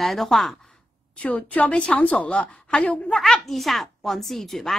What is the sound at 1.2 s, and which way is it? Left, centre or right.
Speech, left.